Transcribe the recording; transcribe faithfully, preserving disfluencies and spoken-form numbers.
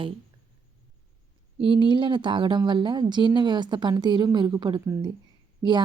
ఈ నీళ్లను తాగడం వల్ల జీర్ణ వ్యవస్థ పనితీరు మెరుగుపడుతుంది. గ్యా.